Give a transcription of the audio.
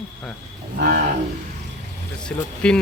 হ্যাঁ, এটা ছিল 3।